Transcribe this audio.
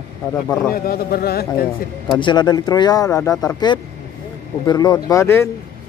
Ada barra. هذا برا. أيوه. Cancel ada elektro ya, ada tarkib, overload badin.